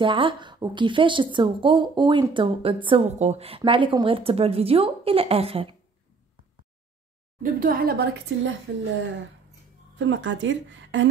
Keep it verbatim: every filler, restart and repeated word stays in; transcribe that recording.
تاعه وكيفاش تسوقوه وين تسوقوه. ما عليكم غير تتبعوا الفيديو إلى آخر. نبدو على بركة الله في في المقادير. هنا.